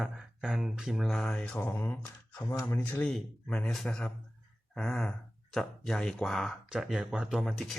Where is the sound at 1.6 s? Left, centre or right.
Left.